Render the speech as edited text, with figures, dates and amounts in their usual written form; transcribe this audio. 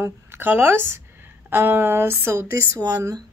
colors. So this one.